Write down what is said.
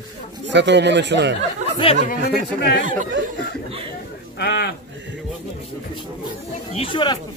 С этого мы начинаем. С этого мы начинаем. Еще раз.